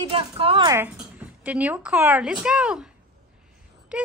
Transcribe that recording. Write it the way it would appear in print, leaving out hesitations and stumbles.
The car. The new car. Let's go.